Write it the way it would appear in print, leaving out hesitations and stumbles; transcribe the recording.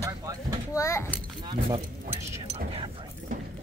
What? Where's Jim McCaffrey?